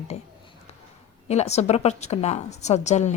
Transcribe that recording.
ఇలా శుభ్రపరచుకున్న సజ్జల్ని.